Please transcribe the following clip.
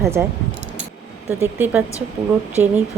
যায়। তো দেখতেই পাচ্ছ পুরো ট্রেনই।